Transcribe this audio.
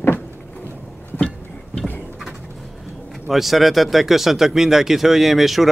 Nagy szeretettel köszöntök mindenkit, hölgyeim és uraim!